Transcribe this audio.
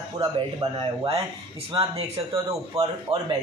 पूरा बेल्ट बनाया हुआ है। इसमें आप देख सकते हो तो ऊपर और बेल्ट।